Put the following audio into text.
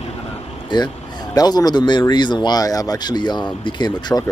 You're gonna. Yeah, that was one of the main reasons why I've actually became a trucker.